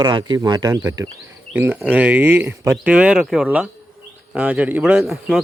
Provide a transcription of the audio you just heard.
ആക്കി മാറ്റാൻ പറ്റും. ഇന്ന് ഈ പറ്റുവേരൊക്കെയുള്ള ചെടി ഇവിടെ.